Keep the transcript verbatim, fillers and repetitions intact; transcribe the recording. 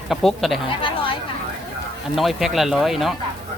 กระปุกเท่าไหร่ฮะ แพ็คละร้อยค่ะ อันน้อยแพ็คละร้อยเนาะ